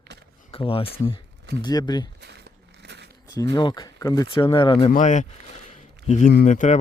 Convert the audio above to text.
Класні дебрі, тіньок, кондиціонера немає і він не треба.